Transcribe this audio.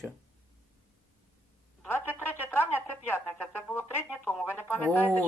23 травня – це п'ятниця, це було 3 дні тому. Ви не пам'ятаєте? О,